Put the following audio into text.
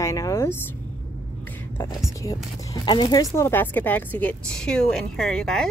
Dinos. Thought that was cute. And then here's the little basket bags. You get two in here, you guys.